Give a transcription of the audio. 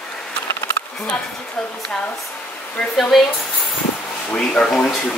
Just got to Jacoby's house. We're filming. We are going to